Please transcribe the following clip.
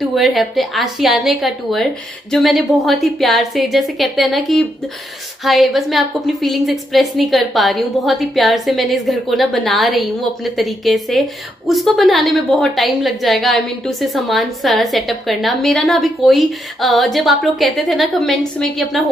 Tour है, अपने आशियाने का टूर, जो मैंने बहुत ही प्यार से, जैसे कहते हैं ना कि हाय, बस मैं आपको अपनी फीलिंग्स एक्सप्रेस नहीं कर पा रही हूँ, बहुत ही प्यार से मैंने इस घर को ना बना रही हूँ अपने तरीके से। उसको बनाने में बहुत टाइम लग जाएगा, I mean to से सामान सारा सेटअप करना। मेरा ना अभी कोई, जब आप लोग कहते थे ना कमेंट्स में कि अपना